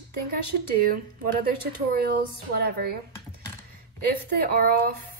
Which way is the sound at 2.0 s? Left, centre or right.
Right.